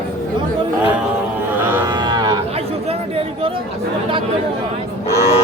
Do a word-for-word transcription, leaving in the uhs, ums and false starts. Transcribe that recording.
আইসো, ডেলি করো।